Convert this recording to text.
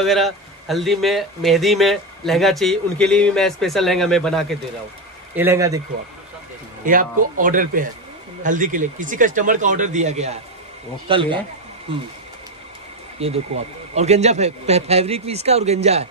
वगैरह हल्दी में मेहंदी में लहंगा चाहिए, उनके लिए भी मैं स्पेशल लहंगा मैं बना के दे रहा हूँ। ये लहंगा देखो आप, ये आपको ऑर्डर पे है हल्दी के लिए, किसी कस्टमर का ऑर्डर दिया गया है कल का। ये देखो आप, और गंजा फैब्रिक भी इसका और गंजा है।